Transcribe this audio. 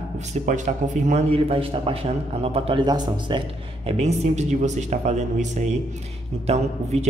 Você pode estar confirmando e ele vai estar baixando a nova atualização, certo? É bem simples de você estar fazendo isso aí. Então o vídeo